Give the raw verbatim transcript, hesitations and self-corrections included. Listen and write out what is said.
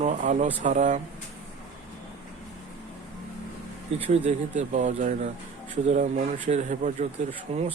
আলো ছাড়া কিছুই দেখিতে পাওয়া যায় না। সুতরাং মানুষের হেফাজতের সমস্ত।